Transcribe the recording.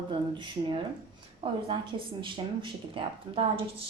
Düşünüyorum. O yüzden kesim işlemi bu şekilde yaptım. Daha önceki